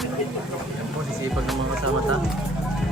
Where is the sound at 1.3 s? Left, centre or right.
Centre.